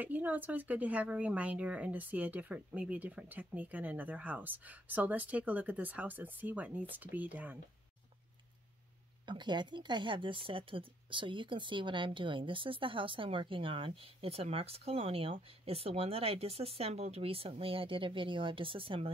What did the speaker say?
You know, it's always good to have a reminder and to see maybe a different technique on another house. So let's take a look at this house and see what needs to be done. Okay, I think I have this set so you can see what I'm doing. This is the house I'm working on. It's a Marx Colonial. It's the one that I disassembled recently. I did a video of disassembling.